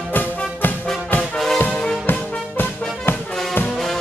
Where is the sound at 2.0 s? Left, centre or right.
Left.